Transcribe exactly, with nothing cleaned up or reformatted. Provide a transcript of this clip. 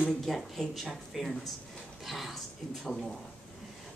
Get Paycheck Fairness passed into law.